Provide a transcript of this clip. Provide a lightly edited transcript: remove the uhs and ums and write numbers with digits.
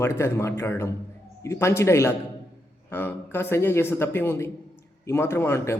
పడితే అది మాట్లాడడం, ఇది పంచి డైలాగ్. కాస్త ఎంజాయ్ చేస్తే తప్పేముంది? ఈ మాత్రం అంటే.